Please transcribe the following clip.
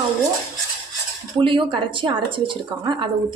புளியும் கரைச்சி அரைச்சி வச்சுருக்காங்க, அதை ஊற்றி.